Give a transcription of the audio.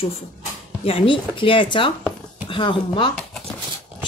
شوفوا يعني ثلاثة ها هما.